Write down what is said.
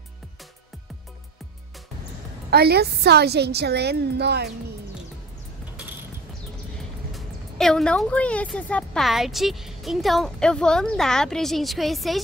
Olha só, gente, ela é enorme. Eu não conheço essa parte, então eu vou andar pra gente conhecer.